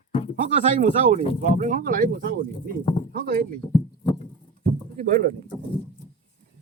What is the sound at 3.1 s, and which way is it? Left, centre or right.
Speech, right.